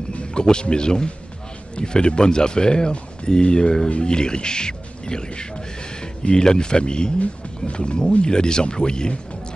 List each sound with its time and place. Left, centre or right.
0.1 s speech: left